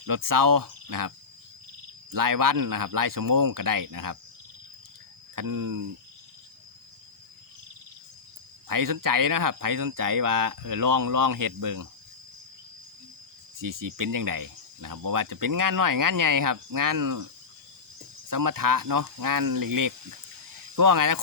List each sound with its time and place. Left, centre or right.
0.0 s speech: right
5.3 s speech: right
8.6 s speech: right
13.6 s speech: right
18.3 s speech: right